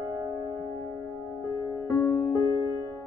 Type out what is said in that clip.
(no speech)